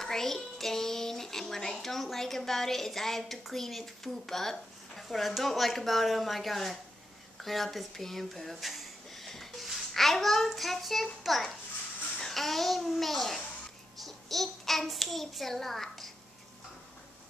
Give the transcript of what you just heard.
Great Dane, and what I don't like about it is I have to clean its poop up. What I don't like about him, I gotta clean up his pee and poop. I won't touch his butt. Amen. He eats and sleeps a lot.